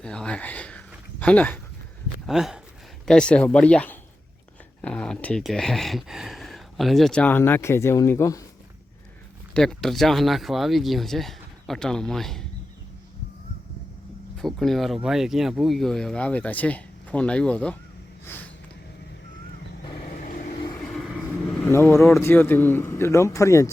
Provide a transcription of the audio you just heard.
है ना? हाँ, कैसे हो? बढ़िया। હા, ઠીક હે. અને જો ચાહ નાખે છે ઉની કો ટ્રેક્ટર ચાહ નાખવા આવી ગયું છે અટાણામાં. ફૂકણીવાળો ભાઈ ક્યાં પૂગી ગયો, હવે આવે તા છે. ફોન આવ્યો હતો. નવો રોડ થયો તે ડમ્ફરિયા.